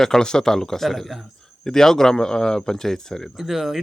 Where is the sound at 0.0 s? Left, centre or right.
Centre.